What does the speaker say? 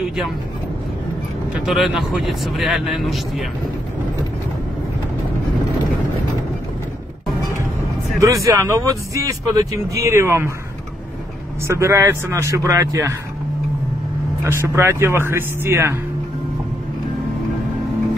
Людям, которые находятся в реальной нужде. Друзья, ну вот здесь, под этим деревом, собираются наши братья во Христе.